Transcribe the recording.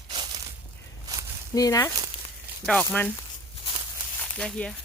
นี่นะ ดอกมัน Ja, hier.